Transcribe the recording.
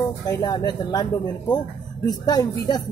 kaj la Nederlando, Ameriko. Ĝuste mi vidas.